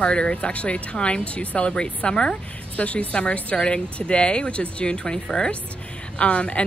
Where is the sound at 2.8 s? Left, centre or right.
Left.